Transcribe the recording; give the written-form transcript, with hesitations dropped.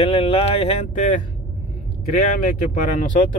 Denle like, gente. Créanme que para nosotros.